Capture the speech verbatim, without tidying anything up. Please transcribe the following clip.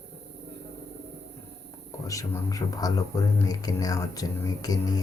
কষা মাংস ভালো করে মেখে নেওয়া হচ্ছে, মেখে নিয়ে।